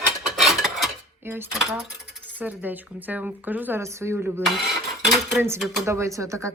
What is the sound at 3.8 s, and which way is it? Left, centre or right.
Speech, right.